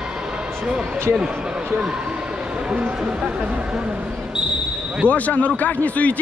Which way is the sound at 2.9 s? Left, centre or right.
Right.